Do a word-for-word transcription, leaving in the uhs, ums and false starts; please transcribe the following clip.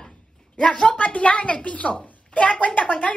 La ropa tirada en el piso. ¿Te das cuenta, Juan Carlos?